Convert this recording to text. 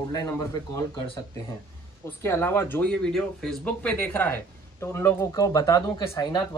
Hotline number पे call कर सकते हैं। उसके अलावा जो ये वीडियो फेसबुक पे देख रहा है तो उन लोगों को बता दूं कि साईनाथ।